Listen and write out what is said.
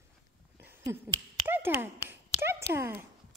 Tata, Tata.